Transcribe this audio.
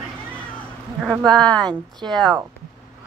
Come on, chill.